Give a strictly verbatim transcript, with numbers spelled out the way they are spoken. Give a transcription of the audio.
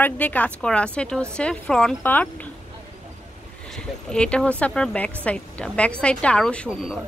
দিয়ে কাজ করা আছে। এটা হচ্ছে ফ্রন্ট পার্ট, এটা হচ্ছে আপনার ব্যাক সাইডটা। ব্যাক সাইডটা আরো সুন্দর।